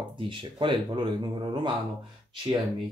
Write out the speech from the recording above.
Dice qual è il valore del numero romano CMYK.